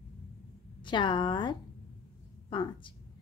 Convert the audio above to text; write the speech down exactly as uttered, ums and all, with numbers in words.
चार, पाँच।